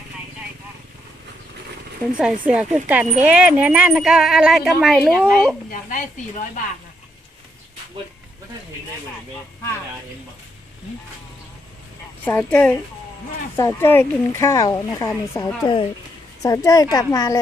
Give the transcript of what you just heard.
คนใส่เสื้อคือกันเด้เนี่ยนั่นก็อะไรก็ไม่รู้ อยากได้400 บาทนะ ว่าท่านเห็นได้ไหมแม่ ค่ะ เห็นบ่ สาวเจ้ย สาวเจ้ยกินข้าวนะคะมีสาวเจ้ย สาวเจ้ยกลับมาแล้ว